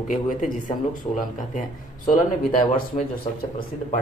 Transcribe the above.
रुके हुए थे, जिसे हम लोग सोलन कहते हैं। सोलन में बिताए वर्ष में जो सबसे प्रसिद्ध।